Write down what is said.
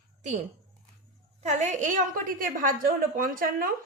3। তাহলে এই অঙ্কটিতে ভাজ্য হলো 55।